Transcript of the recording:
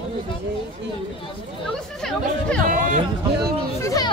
여기 쓰세요, 여기 쓰세요. 쓰세요.